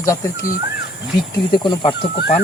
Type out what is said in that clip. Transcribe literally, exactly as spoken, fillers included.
জাতের কি বিক্রিতে কোনো পার্থক্য পান?